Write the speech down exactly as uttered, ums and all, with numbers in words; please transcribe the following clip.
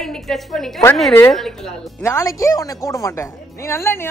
இன்னைக்கு டச் பண்ணிட்டு பண்ணிரு. நாளைக்கு விளையாடலாம். நாளைக்கே உன்னை கூப்பிட மாட்டேன். நீ நல்லா நீ.